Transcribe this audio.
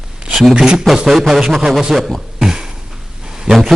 Şimdi küçük pastayı paylaşma kavgası yapma. Yani.